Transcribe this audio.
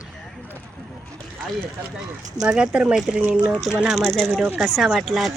बघा तर मैत्रिणींनो, तुम्हाला हा माझा व्हिडिओ कसा वाटला?